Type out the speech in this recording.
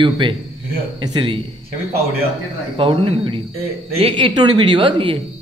पे, इसलिए। शमी पाई ओड़ेआ। पाई ओड़नी वीडियो। एह् टोनी वीडियो आ ये।